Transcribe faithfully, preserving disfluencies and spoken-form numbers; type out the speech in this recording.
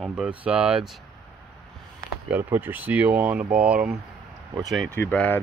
On both sides. You gotta put your seal on the bottom, which ain't too bad.